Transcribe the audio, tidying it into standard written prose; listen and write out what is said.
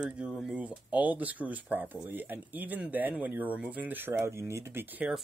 You remove all the screws properly, and even then when you're removing the shroud, you need to be careful.